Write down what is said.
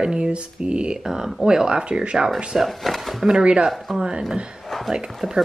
And use the oil after your shower. So I'm gonna read up on like the purpose.